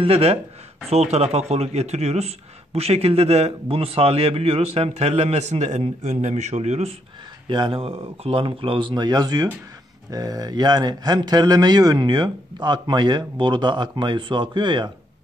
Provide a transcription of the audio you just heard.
De sol tarafa kolu getiriyoruz. Bu şekilde de bunu sağlayabiliyoruz. Hem terlemesini de önlemiş oluyoruz. Yani kullanım kılavuzunda yazıyor. Yani hem terlemeyi önlüyor, akmayı, boruda akmayı, su akıyor ya.